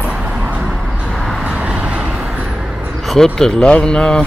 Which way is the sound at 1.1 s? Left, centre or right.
Centre.